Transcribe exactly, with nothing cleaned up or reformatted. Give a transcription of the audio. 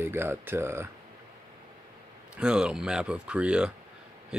They got uh, a little map of Korea.